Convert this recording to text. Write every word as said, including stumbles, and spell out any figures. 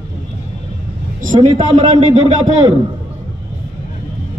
Sunita Marandi Durgapur.